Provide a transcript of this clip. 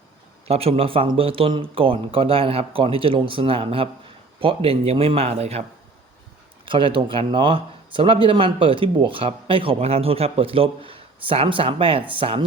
รับชมรับฟังเบื้องต้นก่อนก็ได้นะครับ ก่อนที่จะลงสนามนะครับ เพราะเด่นยังไม่มาเลยครับ เข้าใจตรงกันเนาะสำหรับเยอรมันเปิดที่บวกครับไม่ขอประทานโทษครับ เปิดที่ลบ 338 3